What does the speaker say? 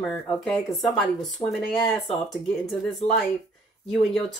Okay, because somebody was swimming their ass off to get into this life. You and your